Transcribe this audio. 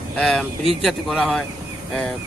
Bridge যাতে করা হয়।